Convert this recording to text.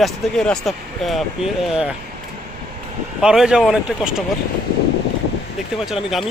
রাস্তা থেকে রাস্তা পার হয়ে যাওয়া অনেকটা কষ্টকর। দেখতে পাচ্ছেন আমি।